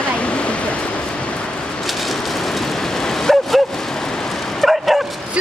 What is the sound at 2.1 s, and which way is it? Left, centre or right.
Train, centre.